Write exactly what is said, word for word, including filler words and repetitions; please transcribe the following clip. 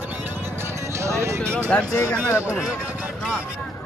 चल ठीक है ना, रखो।